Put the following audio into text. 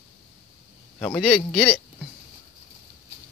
Help me dig. Get it.